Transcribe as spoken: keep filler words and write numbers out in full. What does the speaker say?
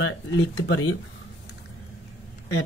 লিখতে পারি।